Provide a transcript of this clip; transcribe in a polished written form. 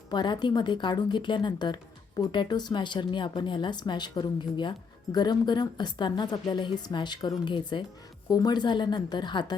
परातीमध्ये काढून घेतल्यानंतर पोटॅटो स्मॅशरनी आपण याला स्मॅश करून घेऊया. गरम गरम असतानाच आपल्याला हे स्मॅश करून घ्यायचं आहे. कोमट झाल्यानंतर हाताने.